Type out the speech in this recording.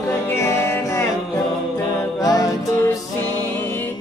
Again and looked right to see.